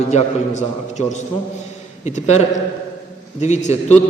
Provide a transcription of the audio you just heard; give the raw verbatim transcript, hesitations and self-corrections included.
Дякуємо за актерство. І тепер дивіться, тут.